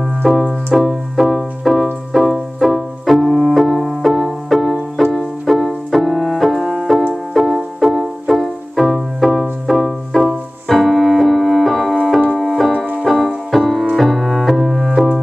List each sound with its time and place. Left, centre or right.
0.0 s music: centre
12.4 s keyboard: centre
12.7 s music: right
13.0 s music: centre